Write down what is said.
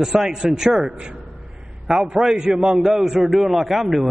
The saints in church. I'll praise you among those who are doing like I'm doing.